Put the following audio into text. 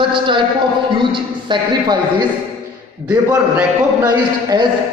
Such type of huge sacrifices, they were recognized as